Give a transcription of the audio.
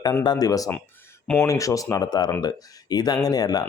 രണ്ടാം ദിവസം morning shows നടത്താറുണ്ട്. ഇതങ്ങനെയല്ല.